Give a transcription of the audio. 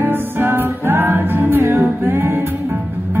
Saudade, meu bem.